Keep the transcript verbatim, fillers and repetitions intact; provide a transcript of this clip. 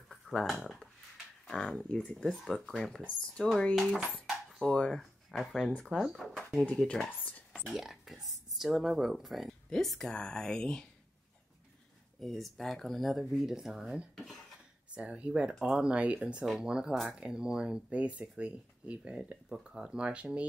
Club. Um, using this book, Grandpa's Stories, for our Friends Club. I need to get dressed. Yeah, 'cause still in my robe, friend. This guy is back on another readathon. So he read all night until one o'clock in the morning, basically. He read a book called Marsh and Me.